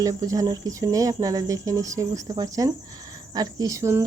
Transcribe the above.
বোঝানোর কিছু নেই, আপনারা দেখে নিশ্চয়ই বুঝতে পারছেন। আর কি সুন্দর।